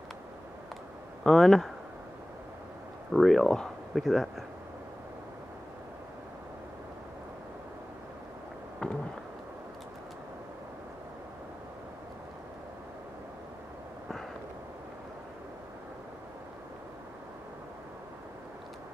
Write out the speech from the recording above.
Unreal. Look at that.